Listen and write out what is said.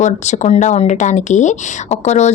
వచ్చకుండా ఉండటానికి ఒక్కరోజు.